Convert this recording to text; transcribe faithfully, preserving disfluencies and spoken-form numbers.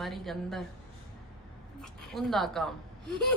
के अंदर उंदा काम।